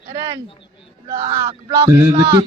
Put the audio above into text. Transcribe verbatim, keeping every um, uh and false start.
Karan block block. तर नक्कीच.